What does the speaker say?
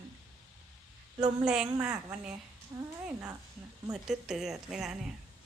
ลมแรงมากวันนี้เอ้ยเนาะมืดตื้อๆเวลาเนี่ย